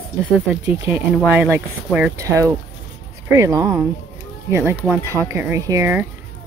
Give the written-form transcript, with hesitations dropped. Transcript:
This is a DKNY like square tote. It's pretty long. You get like one pocket right here.